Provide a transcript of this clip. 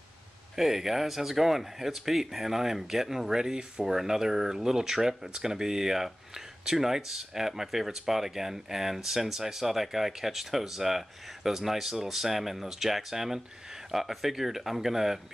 Hey guys, how's it going? It's Pete, and I am getting ready for another little trip. It's going to be 2 nights at my favorite spot again, and since I saw that guy catch those nice little salmon, those jack salmon, I figured I'm gonna